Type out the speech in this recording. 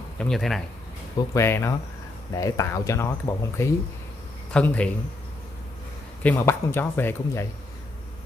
Giống như thế này, vuốt ve nó để tạo cho nó cái bầu không khí thân thiện. Khi mà bắt con chó về cũng vậy.